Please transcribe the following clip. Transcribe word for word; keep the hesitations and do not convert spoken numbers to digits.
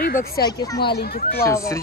Рыбок всяких маленьких плавает.